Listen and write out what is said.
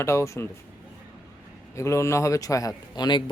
ওড়নাটাও সুন্দর। এগুলো ওড়না হবে 6 হাত, অনেক।